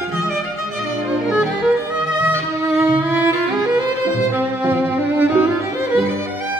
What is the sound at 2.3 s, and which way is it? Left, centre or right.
Violin, centre.